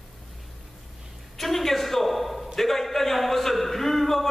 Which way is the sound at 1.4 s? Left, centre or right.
Centre.